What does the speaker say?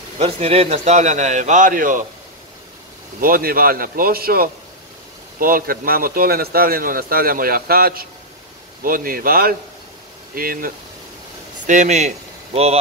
Vrstni red nastavljanja je vario, vodni valj na ploščo, pol, kad imamo tole nastavljeno, nastavljamo jahač, vodni valj in s temi bova.